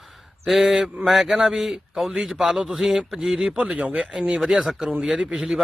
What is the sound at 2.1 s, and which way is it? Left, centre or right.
Mantra, centre.